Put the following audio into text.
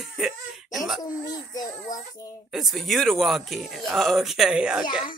That's for me to walk in. It's for you to walk in. Yeah. Oh, okay. Yeah.